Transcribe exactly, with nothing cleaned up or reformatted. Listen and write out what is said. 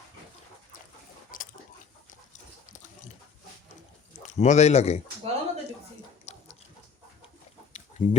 মজাই লাগে। গলার মধ্যে ঢুকছি।